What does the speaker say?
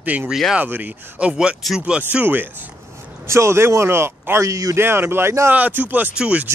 Reality of what 2 plus 2 is. So they want to argue you down and be like, nah, 2 plus 2 is